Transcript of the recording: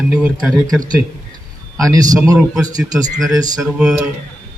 मान्यवर कार्यकर्ते आणि समोर उपस्थित असणारे सर्व.